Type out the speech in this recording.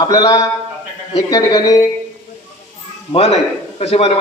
आपल्याला एक त्या ठिकाणी म्हण आहे, कशी म्हण?